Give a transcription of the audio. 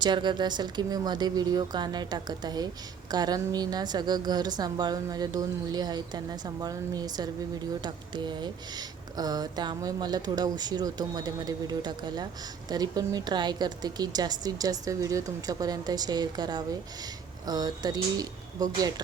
विचार करत असेल की मी मध्ये व्हिडिओ का नाही टाकत आहे, कारण मी ना सगळं घर सांभाळून, माझ्या दोन मुली आहेत त्यांना सांभाळून मी हे सर्व व्हिडिओ टाकते आहे. त्यामुळे मला थोडा उशीर होतो मध्ये मध्ये व्हिडिओ टाकायला. तरी पण मी ट्राय करते की जास्तीत जास्त व्हिडिओ तुमच्यापर्यंत शेअर करावे. तरी बघूया.